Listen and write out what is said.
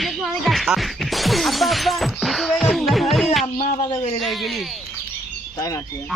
আব্বা আব্বা, কিছু আম্মা বাজার করে গেলি। তাই নাকি?